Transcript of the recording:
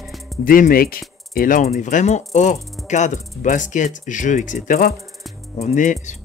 Des mecs, et là on est vraiment hors cadre, basket, jeu, etc. On est